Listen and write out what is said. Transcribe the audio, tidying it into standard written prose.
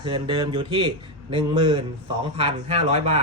เทิร์นเดิมอยู่ที่ 12,500 บาท